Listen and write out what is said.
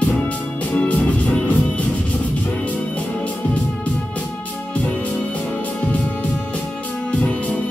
(no speech)